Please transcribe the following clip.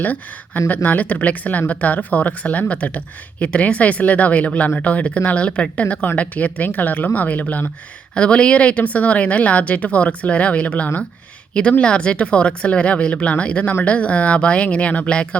54, XXL 56, 4XL 58. ഇത്രയും സൈസിൽ ഇത് അവൈലബിൾ ആണ് കേട്ടോ. എടുക്കുന്ന ആളുകൾ പെട്ടെന്ന് കോൺടാക്ട് ചെയ്യുക. ഇത്രയും കളറിലും അവൈലബിൾ ആണ്. അതുപോലെ ഈ ഒരു ഐറ്റംസ് എന്ന് പറയുന്നത് large to 4XL വരെ അവൈലബിൾ ആണ്. ഇതും large to 4XL വരെ അവൈലബിൾ ആണ്. ഇത് നമ്മുടെ അബായ എങ്ങനെയാണ് ബ്ലാക്ക്.